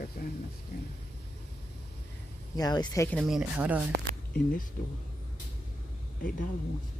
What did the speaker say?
Y'all, it's taking a minute. Hold on. In this store, $8 once.